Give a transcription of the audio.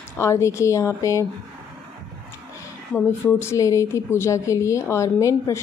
और देखिए यहाँ पे मम्मी फ्रूट्स ले रही थी पूजा के लिए और मेन।